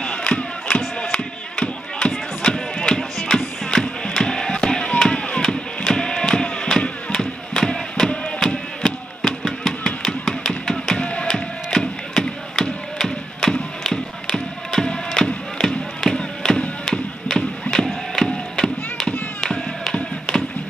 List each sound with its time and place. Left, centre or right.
0.0 s crowd: centre
1.1 s music: left
4.9 s chop: centre
8.4 s a sound: centre
11.0 s music: centre
12.6 s a sound: centre
13.0 s music: centre
16.8 s a sound: centre
19.4 s tap: centre